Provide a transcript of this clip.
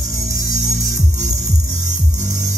(no speech)